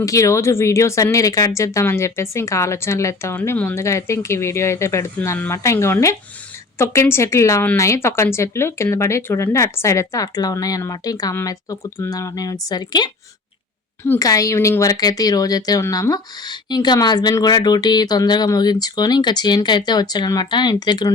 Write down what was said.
ఇంక ఈరోజు వీడియోస్ అన్నీ రికార్డ్ చేద్దామని చెప్పేసి ఇంకా ఆలోచనలు అయితే ఉండి ముందుగా అయితే ఇంక ఈ వీడియో అయితే పెడుతుంది అనమాట. ఇంకా ఉండి తొక్కిన చెట్లు ఇలా ఉన్నాయి, తొక్కని చెట్లు కింద పడి చూడండి అటు సైడ్ అయితే అట్లా ఉన్నాయి అనమాట. ఇంకా అమ్మ అయితే తొక్కుతుంది అనమాట నేను వచ్చేసరికి. ఇంకా ఈవినింగ్ వరకు అయితే ఈ రోజు అయితే ఉన్నాము. ఇంకా మా హస్బెండ్ కూడా డ్యూటీ తొందరగా ముగించుకొని ఇంకా చేనుకి అయితే వచ్చాడనమాట. ఇంటి దగ్గర.